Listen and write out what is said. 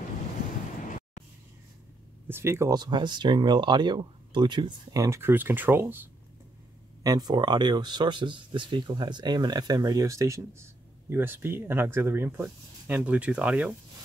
This vehicle also has steering wheel audio, Bluetooth, and cruise controls. And for audio sources, this vehicle has AM and FM radio stations, USB and auxiliary input, and Bluetooth audio.